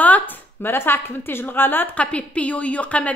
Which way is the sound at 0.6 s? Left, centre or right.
Left.